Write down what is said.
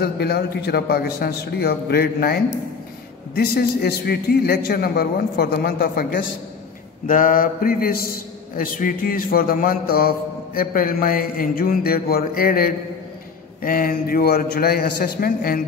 Bilal, teacher of Pakistan Study of grade 9. This is SVT lecture number 1 for the month of August. The previous SVTs for the month of April, May and June that were added in your July assessment, and